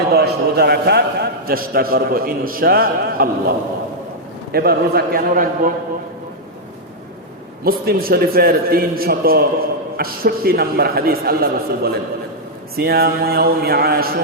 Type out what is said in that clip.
10 রোজা রাখার চেষ্টা করব ইনশাআল্লাহ। এবার রোজা কেন রাখবো? মুসলিম শরীফের 368 নম্বর হাদিস, আল্লাহ রসুল বলেন, সিয়ামু ইয়াউমি।